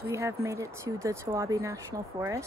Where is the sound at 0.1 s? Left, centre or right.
Centre.